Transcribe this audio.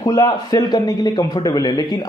खुला सेल करने के लिए कंफर्टेबल है, लेकिन।